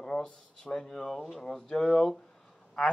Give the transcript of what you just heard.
Rozčleňujou, rozdělujou.